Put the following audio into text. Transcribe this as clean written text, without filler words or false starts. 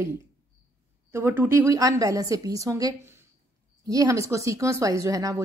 तो वो टूटी हुई अनबैलेंस से पीस होंगे। ये हम इसको सीक्वेंस वाइज जो है ना वो।